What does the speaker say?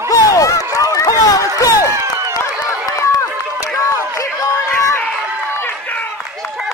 Go! Come on, let's go! Go! Keep going up!